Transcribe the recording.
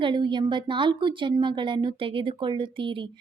84 ಜನ್ಮಗಳನ್ನು ತೆಗೆದುಕೊಳ್ಳುತ್ತೀರಿ.